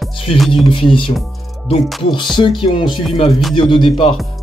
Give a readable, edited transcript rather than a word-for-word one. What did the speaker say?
Suivi d'une finition. Donc pour ceux qui ont suivi ma vidéo de départ,